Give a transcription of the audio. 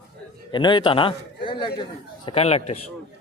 ఎన్నో అవుతానా? Second lactation.